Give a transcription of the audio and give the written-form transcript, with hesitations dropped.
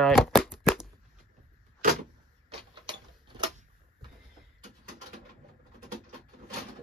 Right.